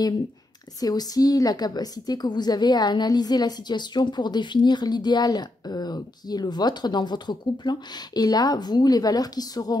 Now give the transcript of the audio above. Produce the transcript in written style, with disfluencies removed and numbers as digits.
C'est aussi la capacité que vous avez à analyser la situation pour définir l'idéal qui est le vôtre dans votre couple. Et là, vous, les valeurs qui seront